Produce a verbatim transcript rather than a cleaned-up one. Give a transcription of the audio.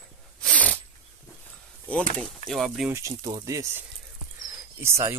Ontem eu abri um extintor desse e saiu.